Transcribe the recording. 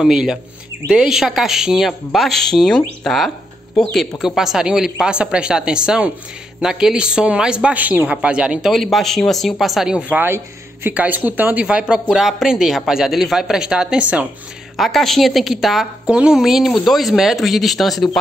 Família, deixa a caixinha baixinho, tá? Por quê? Porque o passarinho ele passa a prestar atenção naquele som mais baixinho, rapaziada. Então ele baixinho assim, o passarinho vai ficar escutando e vai procurar aprender, rapaziada. Ele vai prestar atenção. A caixinha tem que estar com no mínimo 2 metros de distância do